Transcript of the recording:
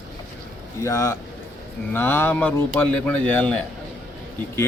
ఇక నామ రూపాలు లేకుండా చేయాలనే ఈ.